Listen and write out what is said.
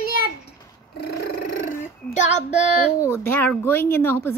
Double. Oh, they are going in the opposite.